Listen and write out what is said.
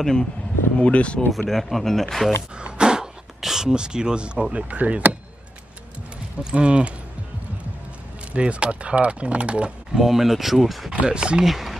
Move this over there on the next side. Mosquitoes is out like crazy. They is attacking me, but moment of truth. Let's see.